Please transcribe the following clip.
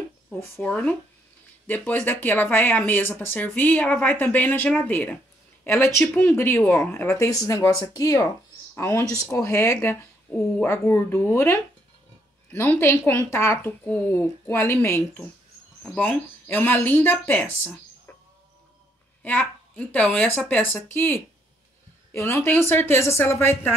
O forno. Depois daqui ela vai à mesa pra servir e ela vai também na geladeira. Ela é tipo um grill, ó. Ela tem esses negócios aqui, ó, aonde escorrega a gordura. Não tem contato com o alimento, tá bom? É uma linda peça. Então, essa peça aqui, eu não tenho certeza se ela vai estar.